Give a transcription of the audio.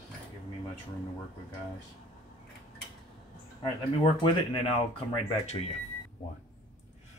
Not giving me much room to work with, guys. All right, let me work with it and then I'll come right back to you. One.